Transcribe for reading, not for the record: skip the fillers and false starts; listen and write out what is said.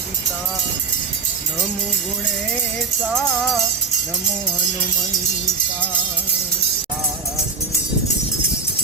નમો ગુણેશા, નમો Hanumanta.